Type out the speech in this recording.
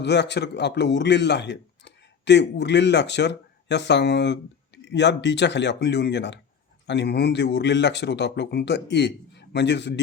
जे अक्षर आपलं उरलेलं आहे ते उरलेलं अक्षर या डीच्या खाली आपण लिहून घेणार. आणि म्हणून जे उरलेलं अक्षर होतं आपलं कोणतं? ए, म्हणजेच डी.